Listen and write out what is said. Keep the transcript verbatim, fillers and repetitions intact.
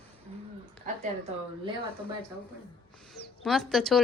અત્યારે તો લેવા તો બહાર જવું પડે. મસ્ત છોલે.